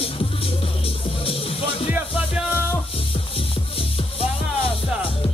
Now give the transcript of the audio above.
Bom dia, Fabião! Balança!